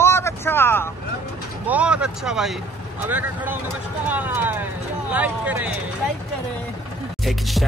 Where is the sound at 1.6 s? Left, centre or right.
Centre.